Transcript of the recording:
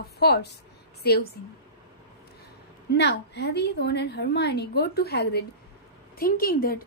Horse saves him. Now Harry, Ron and Hermione go to Hagrid, thinking that